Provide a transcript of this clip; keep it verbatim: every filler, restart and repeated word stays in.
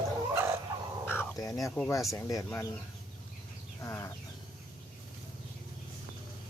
แต่เนี้ยเพราะว่าแสงแดดมัน อ่า